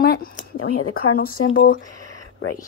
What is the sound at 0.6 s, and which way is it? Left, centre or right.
Speech, left.